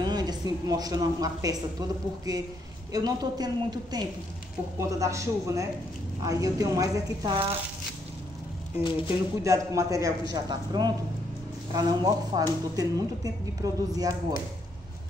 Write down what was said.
Assim, mostrando uma peça toda, porque eu não tô tendo muito tempo por conta da chuva, né? Aí eu tenho mais é que tá tendo cuidado com o material que já tá pronto, pra não mofar. Não tô tendo muito tempo de produzir agora.